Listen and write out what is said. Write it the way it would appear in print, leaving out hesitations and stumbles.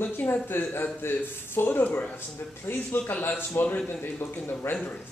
Looking at the photographs, and the plates look a lot smaller than they look in the renderings.